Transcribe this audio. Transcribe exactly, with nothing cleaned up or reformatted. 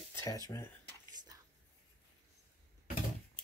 Attachment.